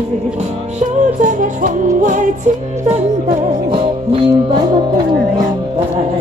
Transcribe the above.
守在那窗外静等待，明白吗？不明白。